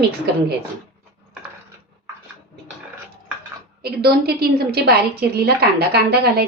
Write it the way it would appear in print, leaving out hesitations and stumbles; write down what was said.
Mix करून घ्यायचं. एक 2 ते 3 चमचे बारीक चिरलेला कांदा घालायचा.